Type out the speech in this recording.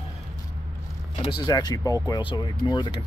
Now this is actually bulk oil, so ignore the